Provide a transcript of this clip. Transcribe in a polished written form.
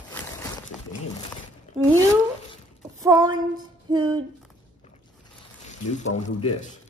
Damn. New phone who. New phone who dis?